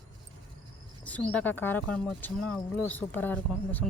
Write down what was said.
சுண்டக்காய் காரக்குழம்பு வச்சோம்னா அவ்வளோ சூப்பராக இருக்கும். இந்த.